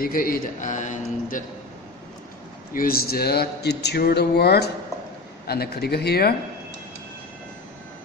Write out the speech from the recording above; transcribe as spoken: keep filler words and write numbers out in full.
Click it and use the get to the word and click here.